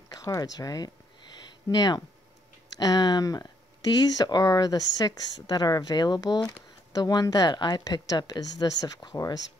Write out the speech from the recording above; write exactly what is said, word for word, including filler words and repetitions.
Cards, right? Now, um, these are the six that are available. The one that I picked up is this, of course.